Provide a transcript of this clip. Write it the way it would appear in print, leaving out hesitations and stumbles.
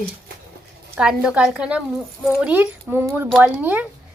কাণ্ড কারখানা মৌরির মুমুর বল নিয়ে।